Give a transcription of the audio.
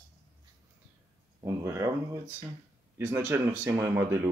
Он выравнивается. Изначально все мои модели